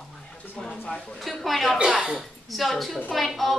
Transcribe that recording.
2.05. 2.05. So 2.0.